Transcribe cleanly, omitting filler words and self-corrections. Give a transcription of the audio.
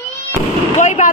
कोई बात।